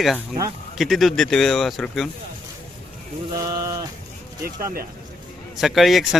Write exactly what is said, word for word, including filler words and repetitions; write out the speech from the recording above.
का? किती दूध देते वासरू पिऊन? दूध एक तांब्या. सकाळी एक.